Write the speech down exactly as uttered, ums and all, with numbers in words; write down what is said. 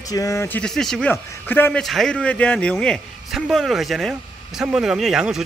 지트 쓰시고요. 그 다음에 자이로에 대한 내용에 삼 번으로 가시잖아요. 삼 번으로 가면요, 양을 조절.